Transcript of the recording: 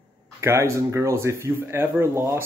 Guys and girls, if you've ever lost